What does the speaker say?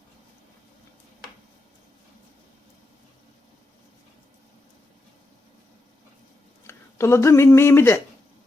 Doladığım ilmeğimi de